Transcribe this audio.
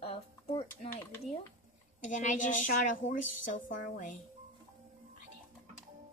A Fortnite video. And then I just shot a horse so far away. I did.